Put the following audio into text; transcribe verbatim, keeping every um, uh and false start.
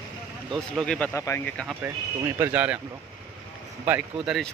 दोस्त लोग ही बता पाएंगे कहाँ पे, तो वहीं पर जा रहे हैं हम लोग। बाइक को उधर ही।